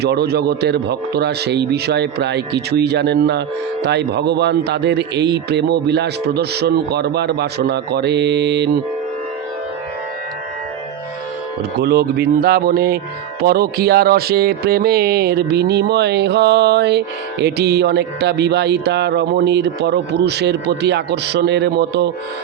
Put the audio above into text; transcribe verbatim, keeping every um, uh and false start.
জড়জগতের ভক্তরা সেই বিষয়ে প্রায় কিছুই জানেন না, তাই ভগবান তাদের এই প্রেমবিলাস প্রদর্শন করবার বাসনা করেন। গোলক বৃন্দাবনে পরকীয়া রসে প্রেমের বিনিময় হয়। এটি অনেকটা বিবাহিতা রমণীর পরপুরুষের প্রতি আকর্ষণের মতো।